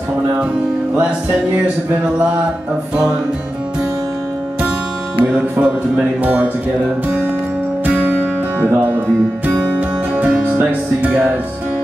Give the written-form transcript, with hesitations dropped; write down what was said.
Coming out. The last 10 years have been a lot of fun. We look forward to many more together with all of you. So thanks to you guys.